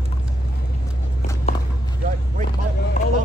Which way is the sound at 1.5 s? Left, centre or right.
Left.